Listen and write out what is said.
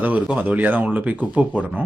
இருக்கும். அது வழியாக தான் உள்ள போய் குப்பை போடணும்.